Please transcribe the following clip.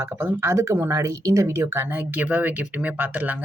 பார்க்க போதும். அதுக்கு முன்னாடி இந்த வீடியோக்கான கிவ் அவே கிஃப்ட்டுமே பார்த்துடலாங்க.